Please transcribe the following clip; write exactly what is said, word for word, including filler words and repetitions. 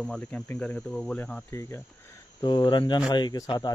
मालिक कैंपिंग करेंगे, तो वो बोले हाँ ठीक है। तो रंजन भाई के साथ।